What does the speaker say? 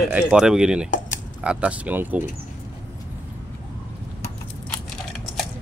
Ekornya begini nih, atas ngelengkung.